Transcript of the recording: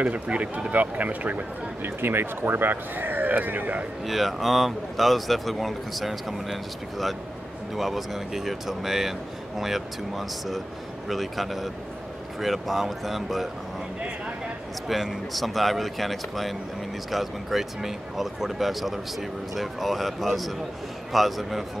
Is it for you to develop chemistry with your teammates, quarterbacks, as a new guy? Yeah, that was definitely one of the concerns coming in, just because I knew I wasn't going to get here till May and only have 2 months to really kind of create a bond with them. But it's been something I really can't explain. I mean, these guys have been great to me, all the quarterbacks, all the receivers. They've all had positive influence.